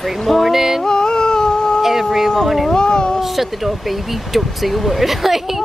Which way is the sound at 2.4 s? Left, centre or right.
Centre.